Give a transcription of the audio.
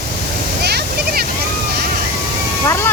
வரலாம்.